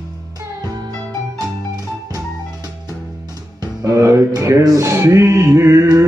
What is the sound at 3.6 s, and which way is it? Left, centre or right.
Music, right.